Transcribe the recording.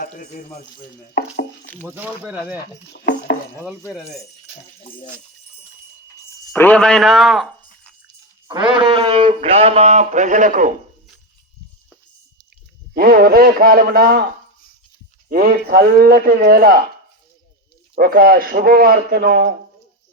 పేరు మర్చిపోయింది. మొదటి పేరు అదే, మొదటి పేరు అదే. ప్రియమైన కోడూరు గ్రామ ప్రజలకు ఈ ఉదయకాలమున ఈ చల్లటి వేళ ఒక శుభవార్తను.